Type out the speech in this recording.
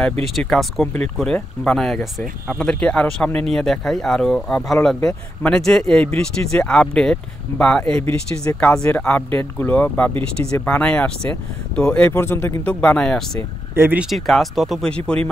ব্রিজটির কাজ কমপ্লিট করে বানায়া গেছে। আপনাদেরকে আরও সামনে নিয়ে দেখাই, আরও ভালো লাগবে। মানে যে এই ব্রিজটির যে আপডেট বা এই ব্রিজটির যে কাজের আপডেটগুলো বা ব্রিজটি যে বানায় আসছে, তো এই পর্যন্ত কিন্তু বানায় আসছে। এই ব্রিজটির কাজ তত বেশি পরিমাণ।